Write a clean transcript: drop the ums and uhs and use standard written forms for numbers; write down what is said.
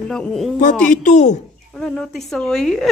Wala, oo nga. Pati ito. Wala, no, tisoy.